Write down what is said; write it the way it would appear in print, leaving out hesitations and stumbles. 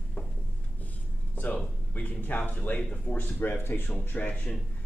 So we can calculate the force of gravitational attraction.